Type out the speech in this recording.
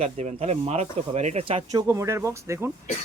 দেবেন, তাহলে মারাত্মক হবে। আর এটা 4 চৌকো মোটের বক্স দেখুন।